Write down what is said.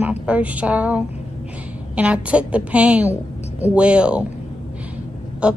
My first child, and I took the pain well up.